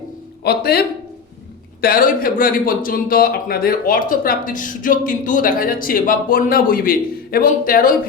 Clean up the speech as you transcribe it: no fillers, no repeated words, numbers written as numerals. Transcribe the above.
অতএব 13ই ফেব্রুয়ারি পর্যন্ত আপনাদের অর্থপ্রাপ্তির সুযোগ কিন্তু দেখা যাচ্ছে বা বন্যা বইবে এবং 13ই।